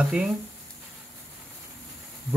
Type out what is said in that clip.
Ating.